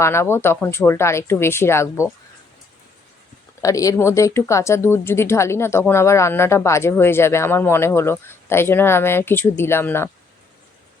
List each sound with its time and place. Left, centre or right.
0.0 s speech: centre
3.6 s speech: centre